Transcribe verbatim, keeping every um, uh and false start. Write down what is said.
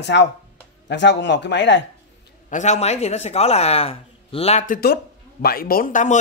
Sau đằng sau cũng một cái máy đây. Đằng sau máy thì nó sẽ có là Latitude bảy bốn tám mươi.